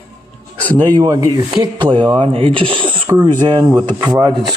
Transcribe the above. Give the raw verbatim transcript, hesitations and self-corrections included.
So now you want to get your kick plate on. It just screws in with the provided